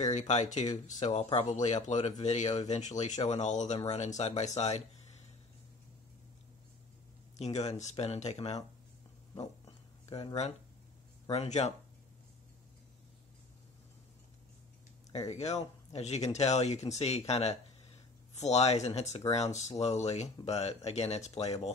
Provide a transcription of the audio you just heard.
Pi 2, so I'll probably upload a video eventually showing all of them running side by side. You can go ahead and spin and take them out. Nope. Go ahead and run. Run and jump. There you go. As you can tell, you can see kind of flies and hits the ground slowly, but again, it's playable.